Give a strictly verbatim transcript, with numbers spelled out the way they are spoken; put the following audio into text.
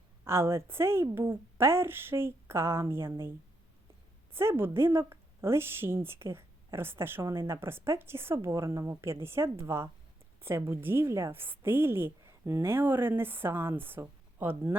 Але цей був перший кам'яний. Це будинок Лещинських, розташований на проспекті Соборному, п'ятдесят два. Це будівля в стилі неоренесансу. Одна